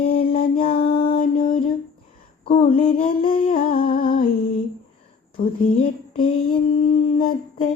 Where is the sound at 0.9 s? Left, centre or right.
Left.